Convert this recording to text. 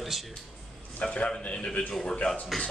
This year. After having the individual workouts in the